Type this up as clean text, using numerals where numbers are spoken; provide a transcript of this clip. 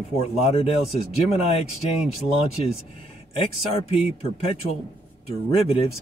Fort Lauderdale says Gemini Exchange launches XRP perpetual derivatives.